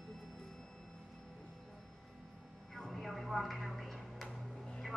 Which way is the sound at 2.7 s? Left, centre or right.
Centre.